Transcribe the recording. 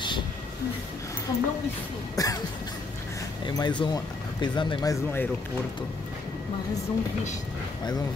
O meu míssil. Em mais um, pisando em mais um aeroporto. Mais um visto. Mais um.